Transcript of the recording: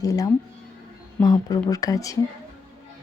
দিলাম মহাপ্রভুর কাছে।